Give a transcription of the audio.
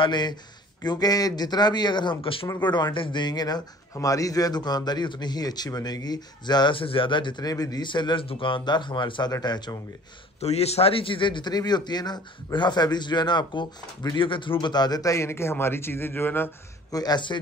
लें, क्योंकि जितना भी अगर हम कस्टमर को एडवांटेज देंगे ना, हमारी जो है दुकानदारी उतनी ही अच्छी बनेगी। ज़्यादा से ज़्यादा जितने भी रीसेलर्स दुकानदार हमारे साथ अटैच होंगे। तो ये सारी चीज़ें जितनी भी होती है ना, विरहा फैब्रिक्स जो है ना आपको वीडियो के थ्रू बता देता है, यानी कि हमारी चीज़ें जो है ना कोई ऐसे।